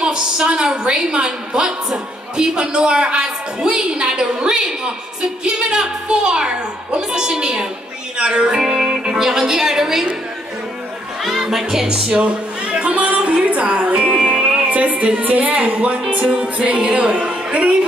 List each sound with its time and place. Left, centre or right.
0.0 s a woman's voice: centre
11.2 s music: centre; by 17.7 s right